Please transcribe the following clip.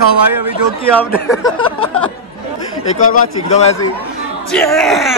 हाँ भाई अभी जो किया आपने। एक और बात सीख दो वैसे ही।